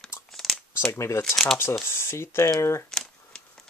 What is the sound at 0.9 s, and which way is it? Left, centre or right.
Speech, left.